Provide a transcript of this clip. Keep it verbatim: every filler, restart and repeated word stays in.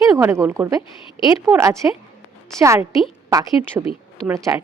এর ঘরে গোল করবে। এরপর আছে চারটি পাখির ছবি, তোমরা চারটি।